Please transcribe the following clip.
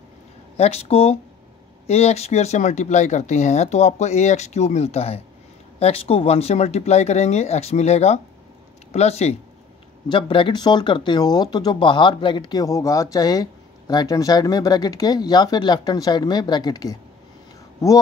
X को ए x square से multiply करते हैं तो आपको ए एक्स क्यूब मिलता है। एक्स को 1 से मल्टीप्लाई करेंगे एक्स मिलेगा प्लस ए। जब ब्रैकेट सॉल्व करते हो तो जो बाहर ब्रैकेट के होगा, चाहे right hand side में ब्रैकेट के या फिर left hand side में ब्रैकेट के, वो।